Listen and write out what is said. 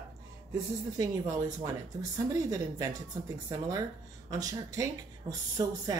This is the thing you've always wanted. There was somebody that invented something similar on Shark Tank. I was so sad.